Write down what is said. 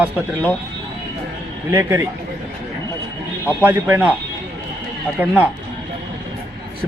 ఆసుపత్రిలో విలేకరి అప్పాజీ పైన అక్కడున్న.